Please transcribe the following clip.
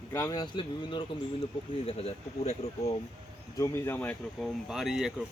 গ্রামে আসলে বিভিন্ন রকম বিভিন্ন প্রকৃতি দেখা যায়। পুকুর একরকম, জমি জামা একরকম, বাড়ি একরকম।